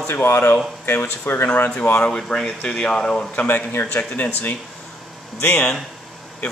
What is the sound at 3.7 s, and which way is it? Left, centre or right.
Speech, left.